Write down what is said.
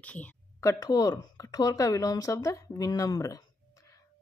कठोर, कठोर का विलोम शब्द विनम्र।